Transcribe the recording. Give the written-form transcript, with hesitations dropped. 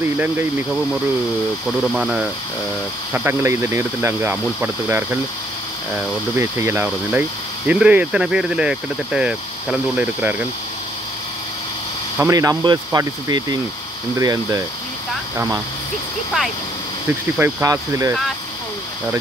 இலங்கை மிகவும் ஒரு கொடூரமான சட்டங்களை இந்த நேரத்தில் அங்கு அமுல்படுத்துகிறார்கள். ஒன்றுமே செய்யலாத ஒரு நிலை. இன்று எத்தனை பேர் இதில் கிட்டத்தட்ட கலந்து கொள்ள இருக்கிறார்கள்? How many numbers participating இன்று அந்த? இதுக்கா? ஆமாம். 65. 65 கார்ஸ் இதில். காசு போகுது.